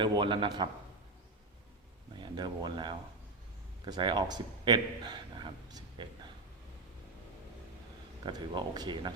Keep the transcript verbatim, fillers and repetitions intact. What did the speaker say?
โวลต์แล้วนะครับ ไม่ undervolt แล้ว กระแสออก สิบเอ็ด นะครับ สิบเอ็ด ก็ถือว่าโอเคนะ